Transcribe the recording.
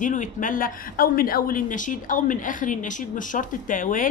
يتملى، أو من أول النشيد أو من آخر النشيد، مش شرط التوالي.